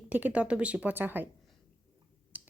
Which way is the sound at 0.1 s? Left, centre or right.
Right.